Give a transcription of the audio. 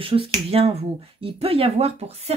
Chose qui vient vous. Il peut y avoir pour certains.